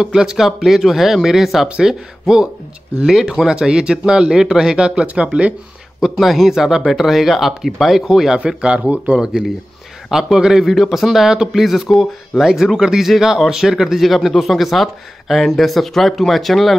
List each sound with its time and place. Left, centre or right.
0.0 s speech: centre
6.0 s speech: centre
8.5 s a man's voice: centre